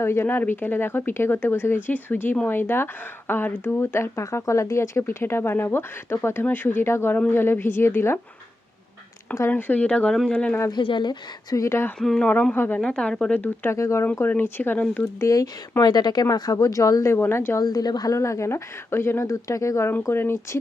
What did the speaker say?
ওই জন্য। আর বিকেলে দেখো পিঠে করতে বসে গেছি, সুজি, ময়দা আর দুধ আর পাকা কলা দিয়ে আজকে পিঠেটা বানাবো। তো প্রথমে সুজিটা গরম জলে ভিজিয়ে দিলাম, কারণ সুজিটা গরম জলে না ভেজালে সুজিটা নরম হবে না। তারপরে দুধটাকে গরম করে নিচ্ছি, কারণ দুধ দিয়েই ময়দাটাকে মাখাবো, জল দেবো না, জল দিলে ভালো লাগে না, ওই জন্য দুধটাকে গরম করে নিচ্ছি।